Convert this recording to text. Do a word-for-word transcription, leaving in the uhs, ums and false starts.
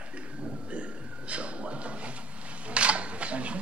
So what?